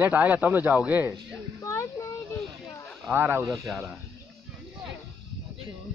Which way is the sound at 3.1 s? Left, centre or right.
Right.